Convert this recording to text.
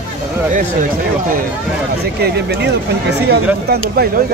Eso, excelente. Así que bienvenido, pues, y que siga disfrutando el baile, oiga.